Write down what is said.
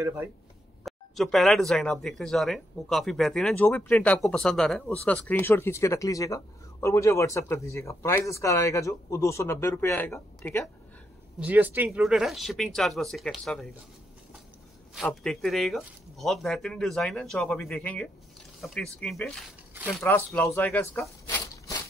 मेरे भाई। जो पहला डिजाइन आप देखते जा रहे हैं वो काफी बेहतरीन है। जो भी प्रिंट आपको पसंद आ रहा है उसका स्क्रीनशॉट खींच के रख लीजिएगा और मुझे व्हाट्सएप कर दीजिएगा। प्राइस इसका आएगा जो वो 290 रुपये आएगा, ठीक है। जीएसटी इंक्लूडेड है, शिपिंग चार्ज बस एक एक्स्ट्रा रहेगा। आप देखते रहिएगा, बहुत बेहतरीन डिजाइन है जो आप अभी देखेंगे अपनी स्क्रीन पे। कंट्रास्ट ब्लाउज आएगा इसका।